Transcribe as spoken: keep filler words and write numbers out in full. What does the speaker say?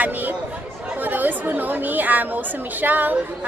For those who know me, I'm also Michelle.